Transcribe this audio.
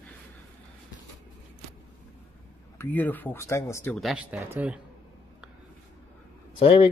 Beautiful stainless steel dash there too. So here we